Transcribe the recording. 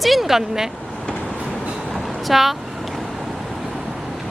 찐 같네. 자.